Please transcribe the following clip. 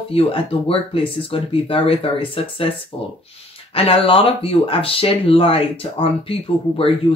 You at the workplace is going to be very, very successful. And a lot of you have shed light on people who were using.